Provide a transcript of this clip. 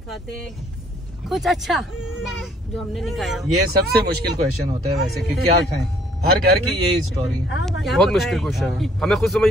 खाते हैं कुछ अच्छा जो हमने नहीं खाया। ये सबसे मुश्किल क्वेश्चन होता है वैसे कि क्या खाएं, हर घर की यही स्टोरी है। बहुत मुश्किल क्वेश्चन है, हमें खुद समझ।